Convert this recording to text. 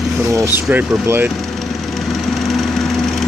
Put a little scraper blade.